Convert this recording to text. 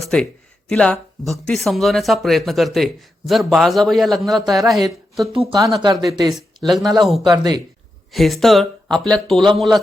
असते. तिला भक्ती समजवण्याचा प्रयत्न करते. जर बाळजाबाई या लग्नाला तयार आहेत तर तू का नकार देतेस? लग्नाला होकार दे. हे स्थळ आपल्या तोलामोलाचं.